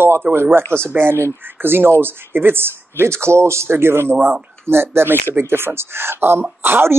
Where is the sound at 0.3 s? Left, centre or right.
Right.